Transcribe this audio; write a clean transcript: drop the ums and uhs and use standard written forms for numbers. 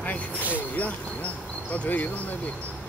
Hij zei, ja, wat wil je dan, heb ik.